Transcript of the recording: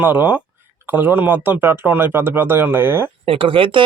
ఉన్నారు. ఇక్కడ చూడండి మొత్తం పెట్టలు ఉన్నాయి, పెద్ద పెద్దగా ఉన్నాయి. ఇక్కడికైతే.